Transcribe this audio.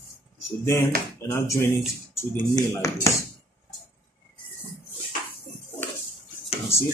So then, and I join it to the knee like this. You can see.